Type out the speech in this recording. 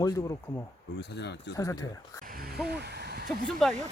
월도 그렇고 뭐 여기 사진 하나 찍어. 산사태. 서울 저 무슨 바위요?